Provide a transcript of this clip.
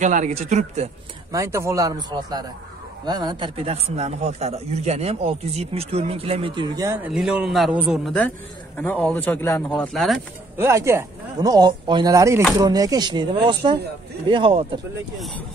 Larigacha turibdi. Magnitofonlarimiz holatlari va mana torpeda qismlarining holatlari. Yurgani ham 674 ming kilometr yurgan, linoleumlar o'z o'rnida. Mana oldi choklarning holatlari. Ey aka, buni oynalari elektronli ekan, ishlaydimi rostdan? Bexavotir.